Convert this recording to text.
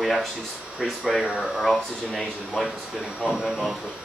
We actually pre-spray our oxygenated microsplitting compound onto it.